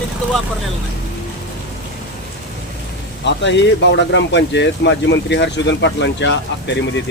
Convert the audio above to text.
तिथं वापरलेला नाही. आता ही बावडा ग्रामपंचायत माजी मंत्री हर्षवर्धन पाटलांच्या अखत्यारीमध्ये येते.